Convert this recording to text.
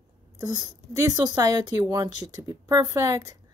This society wants you to be perfect.